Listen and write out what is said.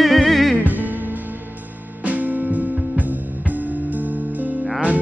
I